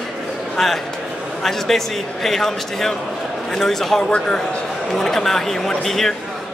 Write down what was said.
I just basically paid homage to him. I know he's a hard worker. He wanted to come out here, he wanted to be here.